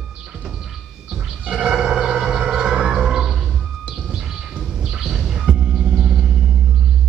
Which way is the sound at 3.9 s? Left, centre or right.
Centre.